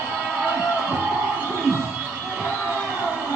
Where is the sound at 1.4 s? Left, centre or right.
Right.